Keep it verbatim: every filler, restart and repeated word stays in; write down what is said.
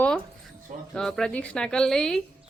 તો પ્રદક્ષિણા કરી લઈ.